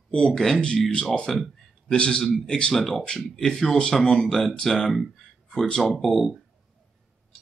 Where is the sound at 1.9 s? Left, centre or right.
Left.